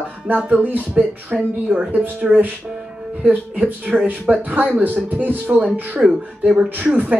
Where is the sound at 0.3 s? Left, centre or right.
Right.